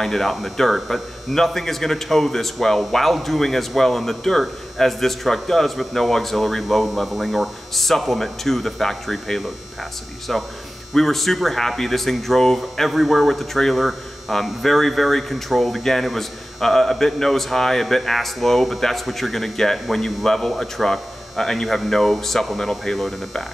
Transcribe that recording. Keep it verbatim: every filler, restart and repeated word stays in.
It out in the dirt, but nothing is gonna tow this well while doing as well in the dirt as this truck does with no auxiliary load leveling or supplement to the factory payload capacity. So we were super happy. This thing drove everywhere with the trailer, um, very, very controlled. Again, it was a, a bit nose high, a bit ass low, but that's what you're gonna get when you level a truck uh, and you have no supplemental payload in the back.